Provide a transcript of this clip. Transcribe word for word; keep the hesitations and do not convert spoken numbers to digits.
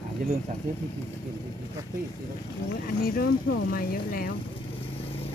อย่าลืมสั่งซื้อ ที พี Skin ที พี Coffee ซี โอ้ยอันนี้เริ่มโผล่มาเยอะแล้ว